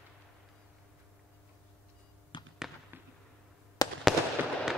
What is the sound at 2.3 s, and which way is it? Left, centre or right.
Fireworks, left.